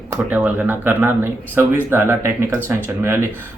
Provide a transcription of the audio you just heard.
खोट्या वल्गना करणार नाही. 26/10ला टेक्निकल सँक्शन मिळाले.